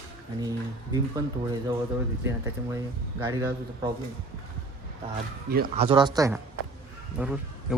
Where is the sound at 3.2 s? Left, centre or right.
Centre.